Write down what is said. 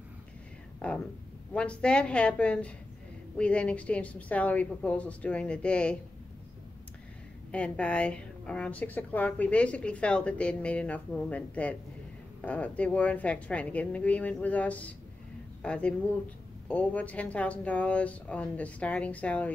Once that happened, we then exchanged some salary proposals during the day. And by around 6 o'clock, we basically felt that they had made enough movement that they were in fact trying to get an agreement with us. They moved over $10,000 on the starting salary.